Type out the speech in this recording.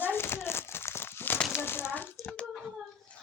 Дальше затратила.